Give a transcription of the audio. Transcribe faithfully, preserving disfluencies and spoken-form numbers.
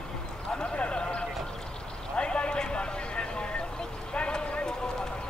サムクラブは災害現場周辺の被害状況を確認。